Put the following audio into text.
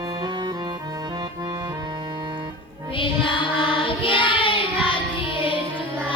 ویلا آ گیا اے دادی اے۔